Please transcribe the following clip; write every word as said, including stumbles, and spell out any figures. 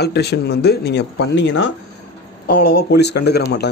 Alteration வந்து நீங்கள் பண்ணிங்கன்னா அவ்வளோவா போலீஸ் கண்டுக்கிற மாட்டாங்க.